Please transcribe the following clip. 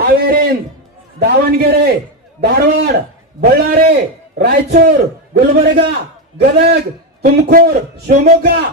Haveri, Davanagere, Dharwad, Ballari, Raichur, Gulbarga, Gadag, Tumakuru, Shivamogga.